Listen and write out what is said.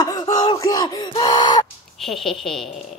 Oh god! Ah! Hehehe.